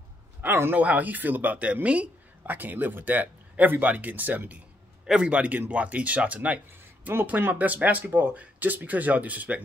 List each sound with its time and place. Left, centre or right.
0.4 s a man's voice: right
0.7 s a man's voice: right